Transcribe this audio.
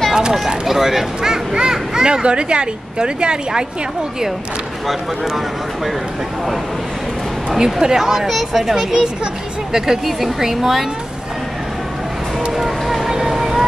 I'll hold that. What do I do? No, go to Daddy. Go to Daddy. I can't hold you. Do I put it on another plate or just take the plate? You put it on a... Oh, no, cookies and the cookies and cream one?